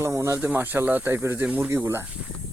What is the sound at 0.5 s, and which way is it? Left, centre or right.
Speech, right.